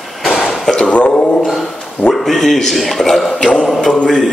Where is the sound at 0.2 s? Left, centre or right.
Centre.